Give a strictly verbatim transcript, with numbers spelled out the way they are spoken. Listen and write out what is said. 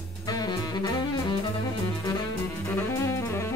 (no speech)